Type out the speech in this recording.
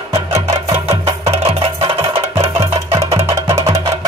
(no speech)